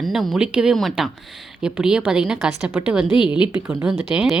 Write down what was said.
கண்ணை முழிக்கவே மாட்டான். எப்படியோ பார்த்தீங்கன்னா கஷ்டப்பட்டு வந்து எழுப்பி கொண்டு வந்துட்டேன்.